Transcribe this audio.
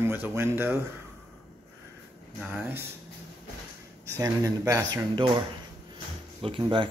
With a window. Nice. Standing in the bathroom door, looking back.